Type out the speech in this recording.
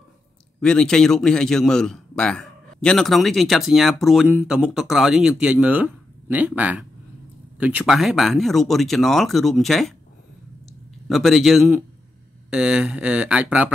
វានឹងចេញរូបនេះឲ្យយើងមើលបាទអញ្ចឹងនៅក្នុងនេះយើងចាប់សញ្ញាព្រួញទៅមុខទៅក្រោយយើងទាញមើលនេះបាទឃើញច្បាស់ហើយបាទនេះរូប original គឺរូបអញ្ចេះនៅពេលដែលយើងអាចប្រើ។